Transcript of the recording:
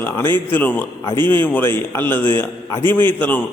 அனைத்திலும் அடிமை முறை அல்லது அடிமைத்தனம்.